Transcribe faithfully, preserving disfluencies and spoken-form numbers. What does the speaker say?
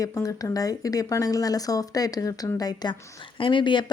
ഇടിയപ്പം കിട്ടുന്നുണ്ടായി. ഇടിയപ്പമാണെങ്കിൽ നല്ല സോഫ്റ്റായിട്ട് കിട്ടുന്നുണ്ടായിട്ടാണ്. അങ്ങനെ ഇടിയപ്പം.